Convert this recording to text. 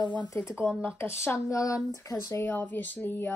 I wanted to go and look at Sunderland because they obviously